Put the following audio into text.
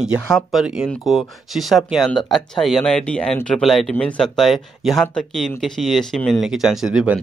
यहाँ पर इनको सीसाब के अंदर अच्छा NIT and IIIT मिल सकता है, यहाँ तक कि इनके CSE मिलने के चांसेस भी बनते।